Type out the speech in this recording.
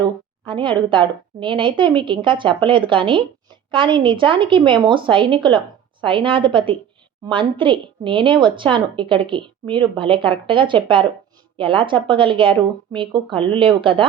అని అడుగుతాడు. నేనైతే మీకు ఇంకా చెప్పలేదు, కానీ నిజానికి మేము సైనికులం, సైనాధిపతి, మంత్రి నేనే వచ్చాను ఇక్కడికి. మీరు భలే కరెక్ట్గా చెప్పారు. ఎలా చెప్పగలిగారు? మీకు కళ్ళు లేవు కదా.